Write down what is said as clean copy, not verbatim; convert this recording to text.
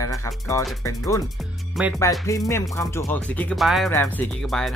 นะครับ ก็จะเป็นรุ่น Mate 8 Premium ความจุ 64 GB RAM 4 GB.